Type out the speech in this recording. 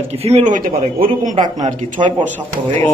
আর কি, ফিমেলও হইতে পারে, ওইরকম ডাক না আর কি, 6 পর 7 পর হয়ে গেছে।